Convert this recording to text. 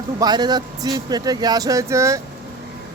একটু বাইরে যাচ্ছি, পেটে গ্যাস হয়েছে।